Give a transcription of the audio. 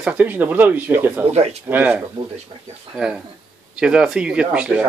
Yasak demiş de burada mı içmek yasak? Burada içmek yasak. He. Cezası 170 lira.